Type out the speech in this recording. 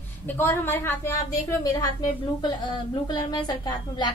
एक और हमारे हाथ में आप देख रहे हो, मेरे हाथ में ब्लू कलर में, सर के हाथ में ब्लैक।